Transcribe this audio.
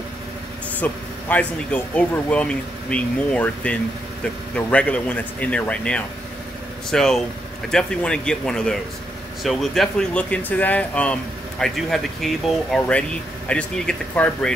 surprisingly go overwhelmingly more than the regular one that's in there right now. So I definitely want to get one of those. So we'll definitely look into that. I do have the cable already. I just need to get the carburetor.